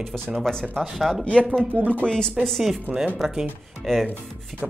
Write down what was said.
Você não vai ser taxado e é para um público específico, né? Para quem fica